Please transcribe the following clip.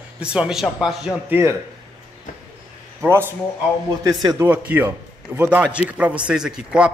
Principalmente a parte dianteira, próximo ao amortecedor aqui, ó. Eu vou dar uma dica para vocês aqui. Qual a